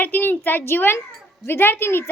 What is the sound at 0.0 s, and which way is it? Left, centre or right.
A child's voice, left.